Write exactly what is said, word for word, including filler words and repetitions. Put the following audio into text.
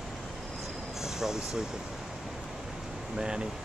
That's probably sleeping. Manny.